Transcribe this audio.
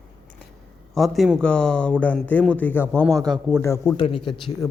அதிமுகவுடன் தேமுதிக பாமக கூட்டணி கட்சி.